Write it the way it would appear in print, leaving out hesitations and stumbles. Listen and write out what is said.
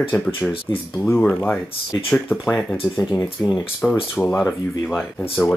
Temperatures, these bluer lights, they trick the plant into thinking it's being exposed to a lot of UV light. And so what